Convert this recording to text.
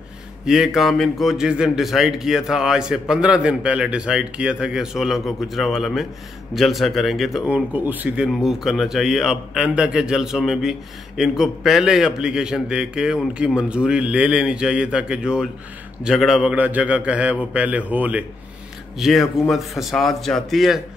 ये काम इनको जिस दिन डिसाइड किया था, आज से 15 दिन पहले डिसाइड किया था कि 16 को गुजरांवाला में जलसा करेंगे, तो उनको उसी दिन मूव करना चाहिए। अब आइंदा के जलसों में भी इनको पहले ही अप्लीकेशन दे के उनकी मंजूरी ले लेनी चाहिए, ताकि जो झगड़ा वगड़ा जगह का है वो पहले हो ले। ये हुकूमत फसाद चाहती है।